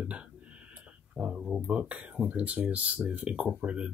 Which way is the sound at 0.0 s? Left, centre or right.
Centre.